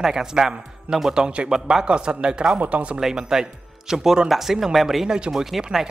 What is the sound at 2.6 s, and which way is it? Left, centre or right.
Speech, right.